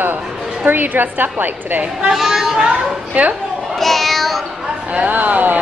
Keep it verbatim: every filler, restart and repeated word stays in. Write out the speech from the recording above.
Who are you dressed up like today? Belle. Who? Belle. Oh.